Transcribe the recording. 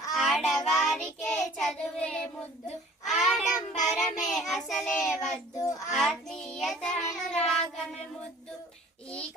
ఆడవారికే చదువే ముద్దు, ఆడంబరమే అసలే వద్దు, ఆత్మీయత అనురాగమే ముద్దు. ఈ.